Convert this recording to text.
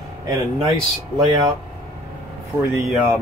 And a nice layout for the